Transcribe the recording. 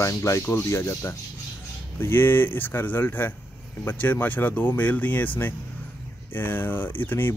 Glycol दिया जाता है। तो ये इसका रिज़ल्ट है। बच्चे माशाल्लाह 2 मेल दिए इसने, इतनी।